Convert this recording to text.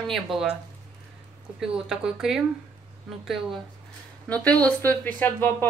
Не было. Купила вот такой крем Нутелла. Нутелла стоит 52